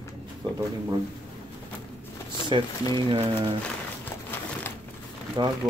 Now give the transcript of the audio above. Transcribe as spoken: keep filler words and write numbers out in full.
So ito ni murag set ni nga uh, gago.